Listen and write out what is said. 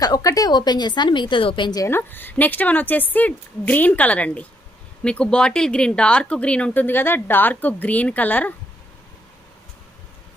ఒక్కటే ఓపెన్ చేస్తాను, మిగతాది ఓపెన్ చేయను. నెక్స్ట్ వన్ వచ్చేసి గ్రీన్ కలర్ అండి. మీకు bottle green, dark green ఉంటుంది కదా, dark green colour.